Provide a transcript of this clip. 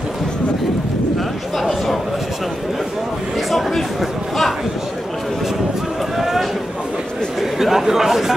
Descends plus. Ah.